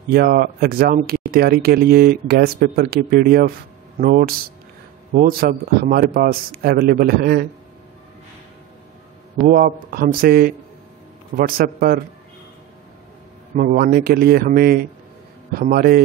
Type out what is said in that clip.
या एग्ज़ाम की तैयारी के लिए गैस पेपर की PDF, notes, वो सब हमारे पास अवेलेबल हैं। वो आप हमसे व्हाट्सएप पर मंगवाने के लिए हमें हमारे।